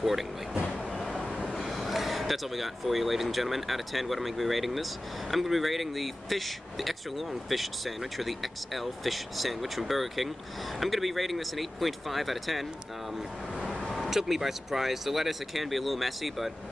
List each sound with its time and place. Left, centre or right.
1.2 s train: left
1.7 s speech: centre
13.6 s vehicle: right
14.0 s speech: centre